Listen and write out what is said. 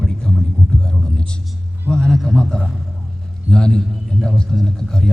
പഠിക്കാൻ വേണ്ടി കൂട്ടുകാരോടൊന്നിച്ച്. വാന കമാത്തറ, ഞാൻ എന്റെ അവസ്ഥ നിനക്കൊക്കെ അറിയാം.